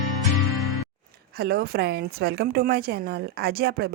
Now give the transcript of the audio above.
Hello friends, welcome to my channel. આજે આપણે